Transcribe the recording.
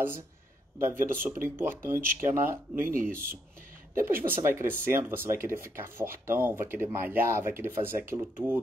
Da vida super importante que é no início. Depois você vai crescendo, você vai querer ficar fortão, vai querer malhar, vai querer fazer aquilo tudo.